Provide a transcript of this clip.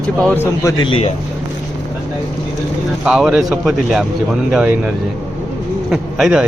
Power संपत दिली आहे, पॉवर आहे संपत दिली आमची, म्हणून द्यावा एनर्जी आहे द्यावा.